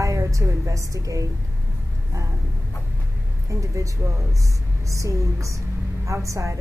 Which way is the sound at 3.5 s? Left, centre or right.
Right.